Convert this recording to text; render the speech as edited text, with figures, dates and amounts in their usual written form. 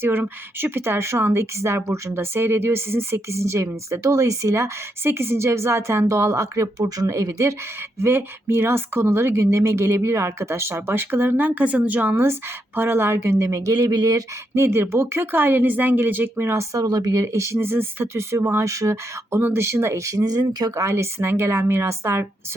İstiyorum. Jüpiter şu anda İkizler Burcu'nda seyrediyor. Sizin 8. evinizde. Dolayısıyla 8. ev zaten doğal Akrep Burcu'nun evidir ve miras konuları gündeme gelebilir arkadaşlar. Başkalarından kazanacağınız paralar gündeme gelebilir. Nedir bu? Kök ailenizden gelecek miraslar olabilir. Eşinizin statüsü, maaşı, onun dışında eşinizin kök ailesinden gelen miraslar.